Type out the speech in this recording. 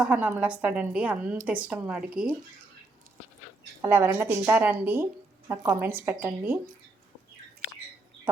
సహా నమలేస్తాడండి, అంత ఇష్టం వాడికి. అలా ఎవరైనా తింటారండి? నాకు కామెంట్స్ పెట్టండి.